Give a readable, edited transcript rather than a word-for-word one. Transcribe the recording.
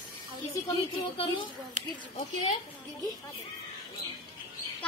किसी को भी थ्रो करो। ओके।